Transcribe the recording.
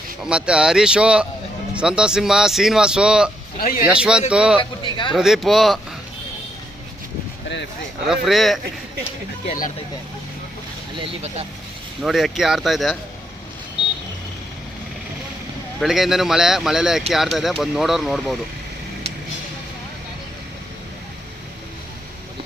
ಮತ್ತು ಹರೀಶು, ಸಂತೋಷ್ ಸಿಂಹ, ಶ್ರೀನಿವಾಸು, ಯಶವಂತು, ಪ್ರದೀಪು, ರಫ್ರಿ. ನೋಡಿ, ಅಕ್ಕಿ ಆಡ್ತಾ ಇದೆ. ಬೆಳಗ್ಗೆಯಿಂದನೂ ಮಳೆ, ಮಳೆಲೇ ಅಕ್ಕಿ ಆಡ್ತಾ ಇದೆ. ಬಂದು ನೋಡೋರು ನೋಡ್ಬೋದು.